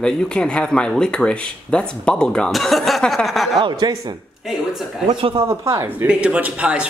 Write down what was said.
That you can't have my licorice. That's bubblegum. Oh, Jason. Hey, what's up, guys? What's with all the pies, dude? Baked a bunch of pies